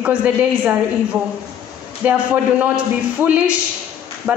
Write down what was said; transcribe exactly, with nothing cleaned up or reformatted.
Because the days are evil. Therefore, do not be foolish, but